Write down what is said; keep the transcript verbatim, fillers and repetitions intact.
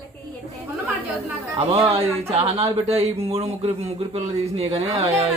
అబ్బా, అది చాలా పెట్టా. ఈ మూడు ముగ్గురు ముగ్గురు పిల్లలు తీసినాయి కానీ.